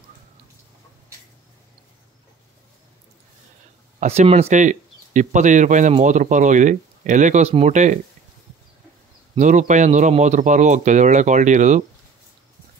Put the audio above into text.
ಹಸಿಮೆಣಸಿಕಾಯಿ 25 ರೂಪಾಯಿಂದ 30 ರೂಪಾಯಿವರೆಗೂ ಹೋಗಿದೆ. ಎಲೆಕೋಸು ಮೂಟೆ 100 ರೂಪಾಯಿಂದ 130 ರೂಪಾಯಿವರೆಗೂ ಹೋಗ್ತಾಯಿದೆ, ಒಳ್ಳೆ ಕ್ವಾಲಿಟಿ ಇರೋದು.